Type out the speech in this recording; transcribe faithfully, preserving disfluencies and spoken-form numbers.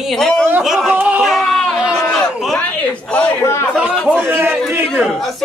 Oh, what the fuck? That is fire. Fuck that nigga.